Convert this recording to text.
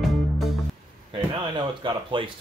Okay, now I know it's got a place